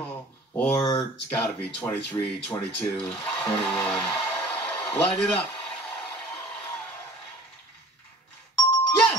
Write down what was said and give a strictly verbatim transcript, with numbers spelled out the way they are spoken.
Or it's gotta be twenty-three, twenty-two, twenty-one. Light it up. Yes!